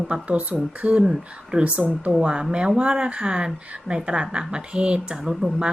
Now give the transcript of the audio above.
ปรับตัวสูงขึ้นหรือทรงตัว แม้ว่าราคาในตลาดต่างประเทศจะลดลงบ้าง